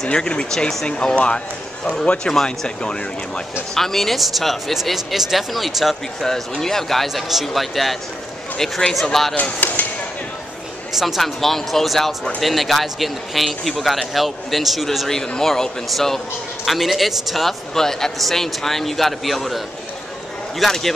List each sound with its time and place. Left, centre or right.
0.1 s a man's voice: centre
6.2 s a man's voice: centre
9.6 s speech: left
11.0 s a man's voice: centre